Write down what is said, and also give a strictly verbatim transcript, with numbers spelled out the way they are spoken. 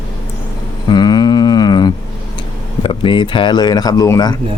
อืม แบบนี้แท้เลยนะครับลุงนะ